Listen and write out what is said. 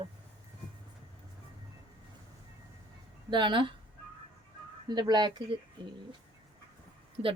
ഇതാണ് ഇതിന്റെ ബ്ലാക്ക്. ഇത്.